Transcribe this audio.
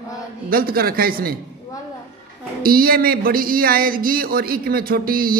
गलत कर रखा है इसने। ई में बड़ी ई आएगी और इक में छोटी।